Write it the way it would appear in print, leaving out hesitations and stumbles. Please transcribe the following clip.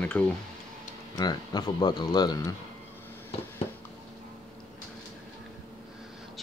Cool. Alright, enough about the Leatherman.